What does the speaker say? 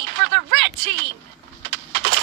For the red team!